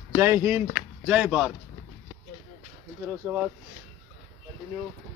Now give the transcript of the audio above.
Jai Hind, Jai Bharat. Continue.